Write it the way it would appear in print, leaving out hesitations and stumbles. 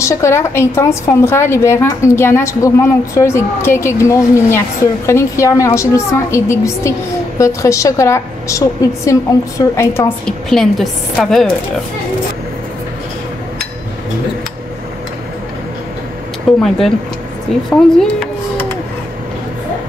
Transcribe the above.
Chocolat intense fondra, libérant une ganache gourmande onctueuse et quelques guimauves miniatures. Prenez une cuillère, mélangez doucement et dégustez votre chocolat chaud ultime, onctueux, intense et plein de saveurs. Oh my god, c'est fondu!